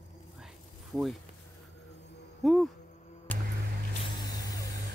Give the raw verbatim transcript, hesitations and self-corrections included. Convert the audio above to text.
Foi. Uh!